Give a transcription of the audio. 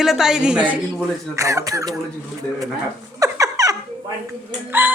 তাই দিস. একদিন বলেছিলাম, তারপর তো বলেছি নুন দেবে না।